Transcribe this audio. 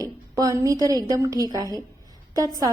पण मी तर एकदम ठीक आहे. त्यात.